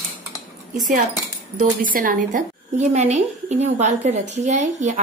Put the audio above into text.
इसे आप 2 विसल आने तक, ये मैंने इन्हें उबाल कर रख लिया है। ये।